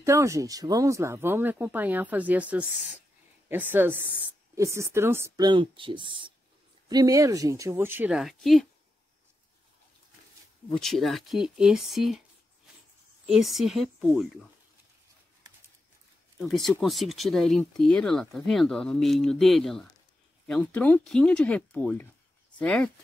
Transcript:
Então, gente, vamos lá, vamos me acompanhar a fazer esses transplantes. Primeiro, gente, eu vou tirar aqui esse repolho. Vamos ver se eu consigo tirar ele inteiro, lá, tá vendo? Ó, no meio dele, lá. É um tronquinho de repolho, certo?